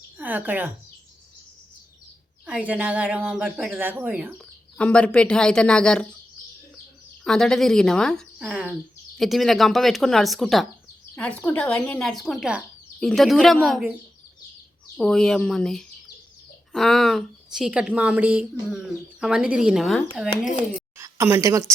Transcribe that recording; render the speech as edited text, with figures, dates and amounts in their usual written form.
అక్కడ అయితే నగారం అంబర్పేట దాకా పోయినా. అంబర్పేట, హయత్నగర్ అంతటా తిరిగినావా? నెత్తి మీద గంప పెట్టుకుని నడుచుకుంటా? నడుచుకుంటా, అవన్నీ నడుచుకుంటా. ఇంత దూరము? ఓయమ్మనే. చీకటి మామిడి అవన్నీ తిరిగినావా? అవన్నీ. అమ్మంటే మాకు.